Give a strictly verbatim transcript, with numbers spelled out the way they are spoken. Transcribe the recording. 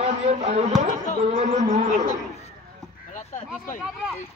ఐదు, దేవుళ్ళు మూడు.